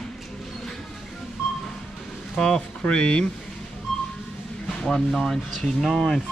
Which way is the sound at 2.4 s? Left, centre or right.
Left.